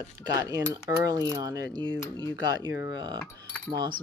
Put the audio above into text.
Got in early on it, you got your moss.